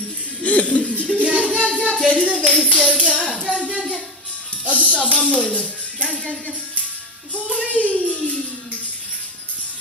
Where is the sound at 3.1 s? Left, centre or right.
Left.